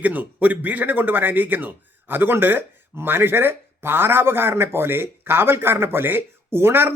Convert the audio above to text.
ഒരു ഭീഷണി കൊണ്ടുവരാനിരിക്കുന്നു. അതുകൊണ്ട് മനുഷ്യര് പാറാവുകാരനെ പോലെ, കാവൽക്കാരനെ പോലെ ഉണർന്ന്.